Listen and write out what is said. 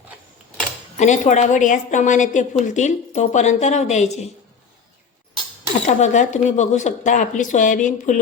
आणि थोडा वेळ याचप्रमाणे ते फुलतील तोपर्यंत राहू द्यायचे. आता बघा, तुम्ही बघू शकता आपली सोयाबीन फुलून.